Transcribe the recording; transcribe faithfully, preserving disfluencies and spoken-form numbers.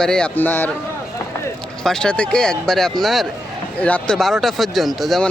আপনার পাঁচটা থেকে একবারে আপনার রাত্র বারোটা পর্যন্ত। যেমন।